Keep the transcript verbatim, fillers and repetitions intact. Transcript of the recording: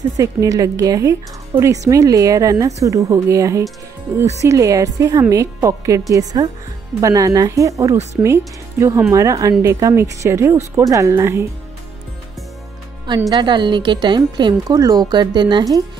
से सेकने लग गया है और इसमें लेयर आना शुरू हो गया है। उसी लेयर से हमें एक पॉकेट जैसा बनाना है और उसमें जो हमारा अंडे का मिक्सचर है उसको डालना है। अंडा डालने के टाइम फ्लेम को लो कर देना है।